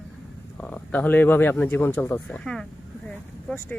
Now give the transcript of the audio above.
তাহলে এভাবে আপনার জীবন চলতেছে? হ্যাঁ ভাইয়া, কষ্টে।